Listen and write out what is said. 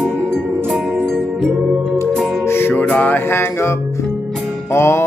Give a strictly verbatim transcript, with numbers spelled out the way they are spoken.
Should I hang up on?